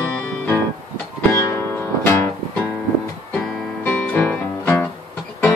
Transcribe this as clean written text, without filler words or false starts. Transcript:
(no speech)